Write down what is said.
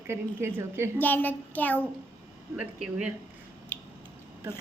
કરીને કહેજો કે. નથી કેવું હે. તો.